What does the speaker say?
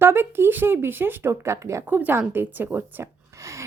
তবে কি সেই বিশেষ টোটকা ক্রিয়া, খুব জানতে ইচ্ছে করছে।